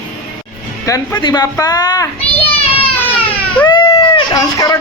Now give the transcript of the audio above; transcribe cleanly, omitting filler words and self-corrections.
Ganpati Bappa, dance करो.